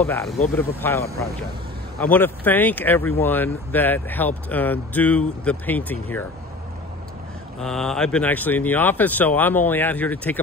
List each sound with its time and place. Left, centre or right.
0.0 s speech: centre
2.0 s speech: centre
7.5 s speech: centre